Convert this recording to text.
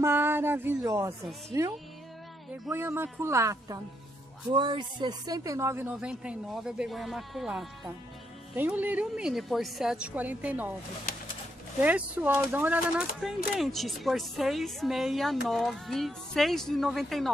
Maravilhosas, viu? Begonha maculata por R$ 69,99 a begonha maculata. Tem o lírio mini por R$ 7,49. Pessoal, dá uma olhada nas pendentes por R$ 6,69, R$ 6,99.